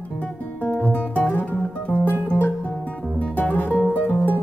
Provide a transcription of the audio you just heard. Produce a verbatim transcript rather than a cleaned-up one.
(no speech)